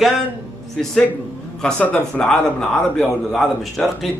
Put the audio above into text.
كان في سجن، خاصة في العالم العربي أو العالم الشرقي.